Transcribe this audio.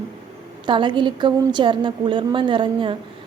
തളകിലുക്കവും ചേർന്ന കുളിർമ നിറഞ്ഞ.